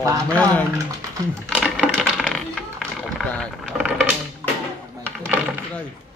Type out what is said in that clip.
មែនអុកកាយស្រី។